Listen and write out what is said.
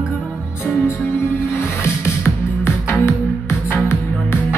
Khóc rưng rưng. Tình vô ký.